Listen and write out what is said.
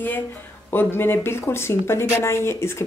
है और मैंने बिल्कुल सिंपल ही बनाई है। इसके।